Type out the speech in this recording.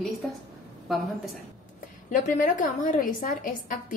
¿Listas? Vamos a empezar. Lo primero que vamos a realizar es activar.